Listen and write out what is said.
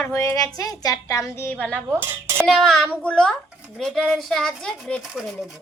হয়ে গেছে, 4টা আম দিয়ে বানাবো। নেওয়া আমগুলো গ্রেটারের সাহায্যে গ্রেট করে নেব।